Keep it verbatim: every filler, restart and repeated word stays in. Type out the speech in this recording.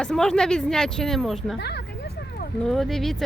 Можна відзняти чи не можна? Так, звісно, можна. Ну, дивіться.